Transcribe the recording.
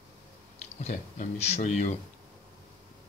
Okay, let me show you.